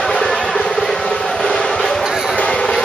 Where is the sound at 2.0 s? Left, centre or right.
Centre.